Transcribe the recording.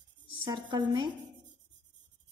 Circle में।